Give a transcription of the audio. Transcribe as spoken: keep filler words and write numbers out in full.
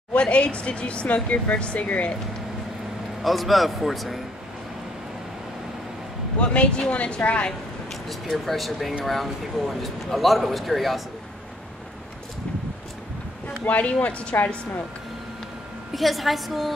What age did you smoke your first cigarette? I was about fourteen. What made you want to try? Just peer pressure, being around people, and just a lot of it was curiosity. Why do you want to try to smoke? Because high school.